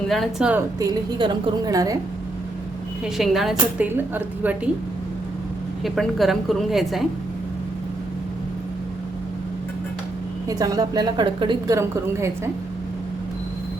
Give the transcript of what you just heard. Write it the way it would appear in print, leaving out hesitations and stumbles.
शेंगदाण्याचं तेलही गरम करून घेणार आहे. हे शेंगदाण्याचं तेल अर्धी वाटी हे पण गरम करून घ्यायचं आहे. हे चांगलं आपल्याला कडकडीत गरम करून घ्यायचं आहे.